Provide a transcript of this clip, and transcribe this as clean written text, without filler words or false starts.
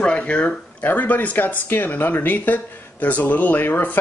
Right here, everybody's got skin, and underneath it, there's a little layer of fat.